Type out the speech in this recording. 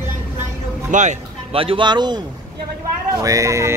Bai, baju baru. Ya, baju baru. Weh.